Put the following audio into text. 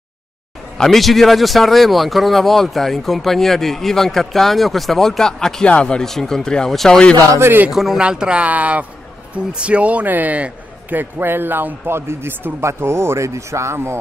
Amici di Radio Sanremo, ancora una volta in compagnia di Ivan Cattaneo, questa volta a Chiavari ci incontriamo. Ciao Ivan. Chiavari con un'altra funzione che è quella un po' di disturbatore, diciamo.